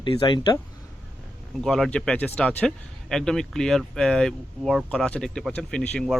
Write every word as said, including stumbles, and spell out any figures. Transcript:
ডিজাইনটা, গলার যে প্যাচেসটা আছে একদমই ক্লিয়ার ওয়ার্ক করা আছে, দেখতে পাচ্ছেন ফিনিশিং ওয়ার্ক।